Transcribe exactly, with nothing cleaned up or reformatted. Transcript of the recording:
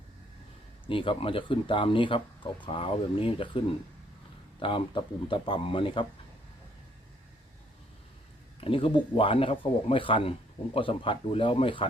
นี่ครับมันจะขึ้นตามนี้ครับขาวๆแบบนี้จะขึ้น ตามตะปุ่มตะป่ำมานี่ครับ อันนี้คือบุกหวานนะครับเขาบอกไม่คัน ผมก็สัมผัสดูแล้วไม่คัน